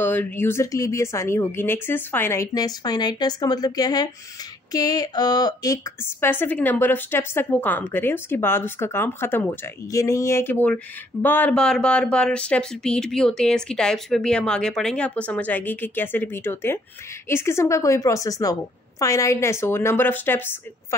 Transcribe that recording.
User के लिए भी आसानी होगी। Next is finiteness. Finiteness का मतलब क्या है कि एक specific number of steps तक वो काम करे, उसके बाद उसका काम ख़त्म हो जाए। ये नहीं है कि वो बार बार बार बार स्टेप्स रिपीट भी होते हैं। इसकी टाइप्स पे भी हम आगे पढ़ेंगे, आपको समझ आएगी कि कैसे रिपीट होते हैं। इस किस्म का कोई प्रोसेस ना हो, फाइनाइटनेस हो, number of steps.